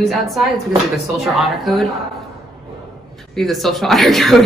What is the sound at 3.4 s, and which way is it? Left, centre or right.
A woman's voice, centre.